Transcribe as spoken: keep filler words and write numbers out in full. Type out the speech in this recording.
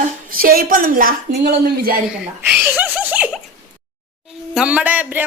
Shape ഒന്നുമില്ല, നിങ്ങളൊന്നും വിചാരിക്കണ്ട. നമ്മുടെ.